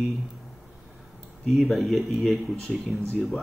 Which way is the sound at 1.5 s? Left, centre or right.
Centre.